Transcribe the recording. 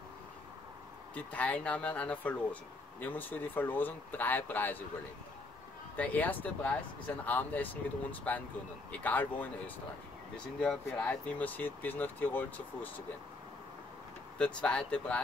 Die Teilnahme an einer Verlosung. Wir haben uns für die Verlosung drei Preise überlegt. Der erste Preis ist ein Abendessen mit uns beiden Gründern, egal wo in Österreich. Wir sind ja bereit, wie man sieht, bis nach Tirol zu Fuß zu gehen. Der zweite Preis